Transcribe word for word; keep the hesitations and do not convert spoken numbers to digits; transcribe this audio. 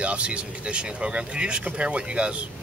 The off-season conditioning program. Could you just compare what you guys